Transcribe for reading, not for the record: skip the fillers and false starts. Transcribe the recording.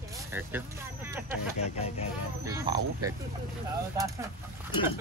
Thiệt chứ. Kìa. Đi khẩu thiệt.